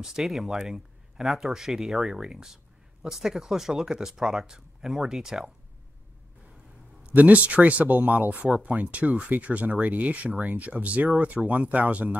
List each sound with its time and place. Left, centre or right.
0.0 s speech: centre
7.2 s speech: right